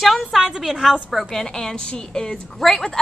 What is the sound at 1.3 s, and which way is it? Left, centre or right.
A woman's voice, centre.